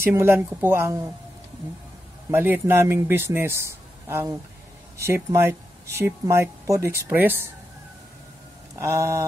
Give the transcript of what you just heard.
Simulan ko po ang maliit naming business, ang Chef Mike Food Express.